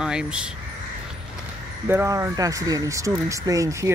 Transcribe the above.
Times. There aren't actually any students playing here.